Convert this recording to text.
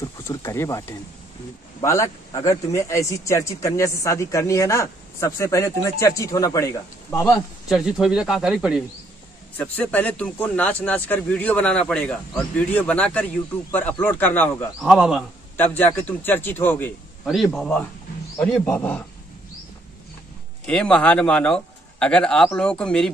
फुसुर फुसुर करे बाटेन। बालक, अगर तुम्हें ऐसी चर्चित कन्या से शादी करनी है ना, सबसे पहले तुम्हें चर्चित होना पड़ेगा। बाबा, चर्चित होए बिना का करे के पड़ी? सबसे पहले तुमको नाच नाच कर वीडियो बनाना पड़ेगा और वीडियो बनाकर यूट्यूब पर अपलोड करना होगा। हाँ बाबा। तब जाके तुम चर्चित होगे। अरे बाबा, अरे बाबा। हे महान मानव, अगर आप लोगों को मेरी